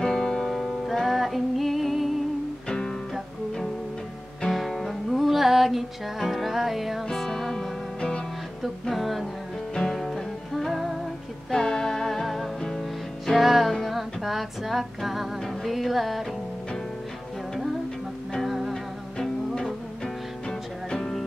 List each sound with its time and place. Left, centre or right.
0.0 s music: centre
0.8 s music: centre
4.5 s music: centre
7.1 s music: centre
8.6 s music: centre
11.5 s music: centre
13.4 s music: centre
18.5 s music: centre
19.1 s music: centre